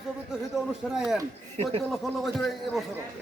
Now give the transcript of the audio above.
চতুর্দশীতে অনুষ্ঠানে আইন 14 লক্ষ লোক হয়েছে এবছর।